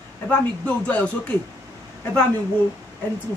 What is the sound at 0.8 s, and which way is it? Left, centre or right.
Speech, centre.